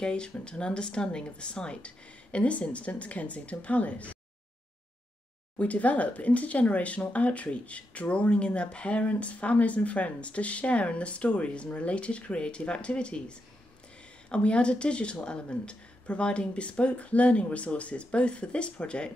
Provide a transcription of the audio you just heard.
Engagement and understanding of the site, in this instance Kensington Palace. We develop intergenerational outreach, drawing in their parents, families and friends to share in the stories and related creative activities. And we add a digital element, providing bespoke learning resources both for this project.